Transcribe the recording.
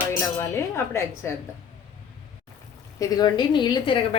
Boil అవ్వాలి, అప్పుడు eggs వేద్దాం. ఇదిగోండి నీళ్లు.